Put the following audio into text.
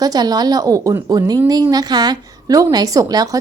ก็จะร้อนระอุอุ่นๆนิ่งๆนะคะ ลูกไหนสุกแล้วเขา